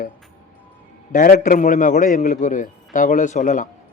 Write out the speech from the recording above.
Director மூலிமா கூட எங்களுக்கு ஒரு தகவலை சொல்லலாம்.